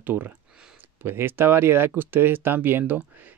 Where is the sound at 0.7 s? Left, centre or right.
Right.